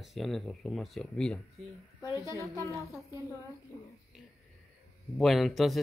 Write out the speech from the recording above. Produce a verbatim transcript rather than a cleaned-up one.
O sumas se olvidan. Sí. Pero ahorita no estamos haciendo eso. Bueno, entonces.